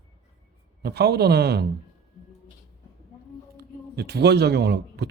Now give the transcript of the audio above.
파우더는 두 가지 작용을 보통.